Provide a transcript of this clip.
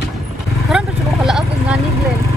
Karon pa siya ko kalaag og ngani Glenn.